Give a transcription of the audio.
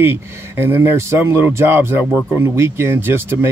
And then there's some little jobs that I work on the weekend just to make